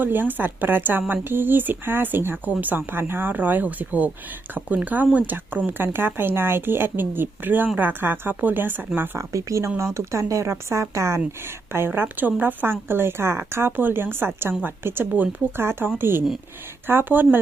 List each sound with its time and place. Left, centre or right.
0.0 s speech: right
9.0 s speech: right